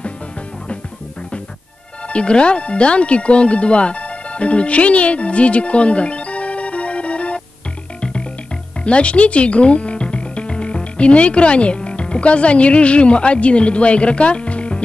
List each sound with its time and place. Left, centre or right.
2.0 s speech: left
8.0 s music: left
8.8 s speech: left